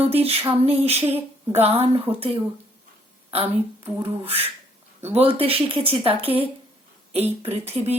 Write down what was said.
নদীর সামনে এসে গান হতেও। আমি পুরুষ বলতে শিখেছি তাকে, এই পৃথিবী।